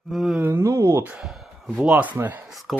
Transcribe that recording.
Ну от, власне, склад.